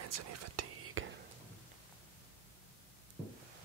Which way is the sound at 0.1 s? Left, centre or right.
Right.